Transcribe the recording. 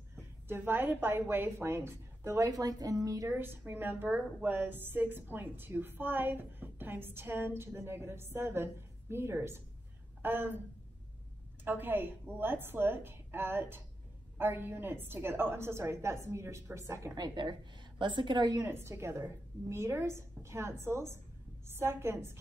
Divided by wavelength. The wavelength in meters, remember, was 6.25 times 10 to the negative 7 meters. Okay, let's look at our units together. Oh, I'm so sorry, that's meters per second right there. Let's look at our units together. Meters cancels, seconds